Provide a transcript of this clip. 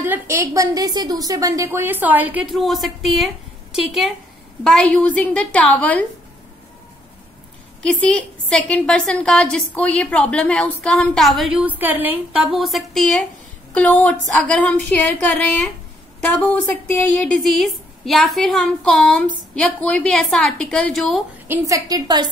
मतलब एक बंदे से दूसरे बंदे को ये सॉइल के थ्रू हो सकती है, ठीक है। By using the towel, किसी सेकंड पर्सन का जिसको ये प्रॉब्लम है उसका हम टावल यूज कर लें तब हो सकती है। क्लोथ्स अगर हम शेयर कर रहे हैं तब हो सकती है ये डिजीज, या फिर हम कॉम्स या कोई भी ऐसा आर्टिकल जो इन्फेक्टेड पर्सन।